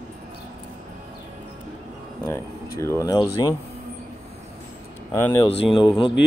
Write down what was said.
Aí, tirou o anelzinho. Anelzinho novo no bico.